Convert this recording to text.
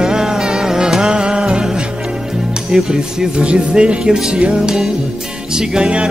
Eu preciso dizer que eu te amo, te ganhar.